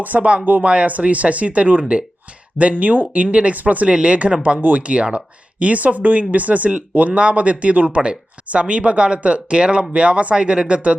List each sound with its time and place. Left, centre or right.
0.0 s speech: right
3.8 s speech: right